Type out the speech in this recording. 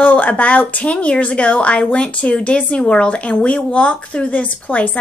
About 10 years ago, I went to Disney World and we walked through this place.